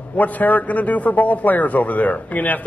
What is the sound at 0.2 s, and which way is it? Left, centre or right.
A man's voice, left.